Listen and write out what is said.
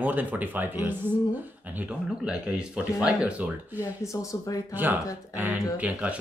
More than 45 years, and he don't look like he's 45 years old. Yeah, he's also very talented. Yeah, and Priyanka.